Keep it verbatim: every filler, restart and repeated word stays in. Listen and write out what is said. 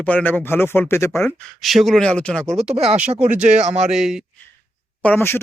পারেন এবং ভালো ফল পেতে পারেন, সেগুলো নিয়ে আলোচনা করব। তবে আশা করি যে আমার এই পরামর্শটা।